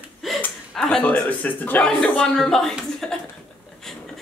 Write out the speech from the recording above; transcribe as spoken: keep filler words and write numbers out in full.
And I thought it was Sister Joe's. Grinder One reminder.